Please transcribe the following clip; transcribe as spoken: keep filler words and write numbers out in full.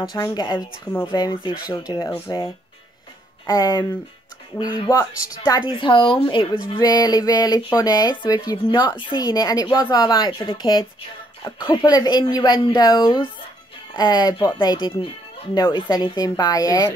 I'll try and get her to come over here and see if she'll do it over here. Um, we watched Daddy's Home. It was really, really funny. So if you've not seen it, and it was all right for the kids, a couple of innuendos, uh, but they didn't notice anything by it.